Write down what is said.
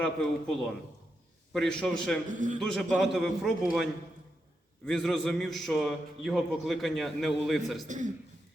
Потрапив у полон. Пройшовши дуже багато випробувань, він зрозумів, що його покликання не у лицарстві.